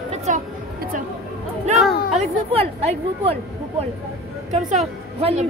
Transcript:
Faites ça, faites ça. Non, avec vos poils, avec vos poils, vos poils. Comme ça, bras nus.